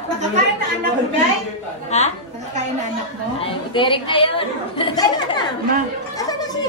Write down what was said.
Nakakain na anak mo, Day? Ha? Nakakain na anak mo? Ay, direct na yun. Ma. Asa na si